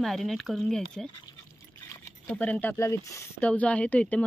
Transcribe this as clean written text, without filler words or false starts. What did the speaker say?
Marinate करून घ्यायचं आहे. तोपर्यंत आपला विस्तव जो आहे तो इथे.